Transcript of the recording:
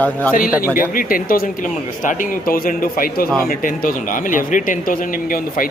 Sir, ಇಲ್ಲ, ನಿಮ್ಗೆ every 10,000 kilometre, starting ನೀವು 1000, 5000, ಆಮೇಲೆ 10,000, ಆಮೇಲೆ ಎವ್ರಿ 10,000 ನಿಮಗೆ ಒಂದು 5.